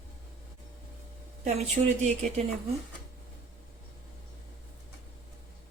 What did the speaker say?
তো আমি ছুরি দিয়ে কেটে নেব।